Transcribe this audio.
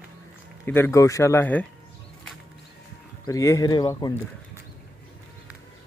इधर गौशाला है और ये है रेवा कुंड।